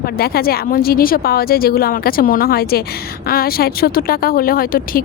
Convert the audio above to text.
আবার দেখা যায় এমন জিনিসও পাওয়া যায় যেগুলো আমার কাছে মনে হয় যে 60-70 টাকা হলে হয়তো ঠিক।